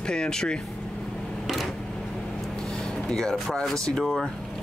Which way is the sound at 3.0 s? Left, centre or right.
Centre.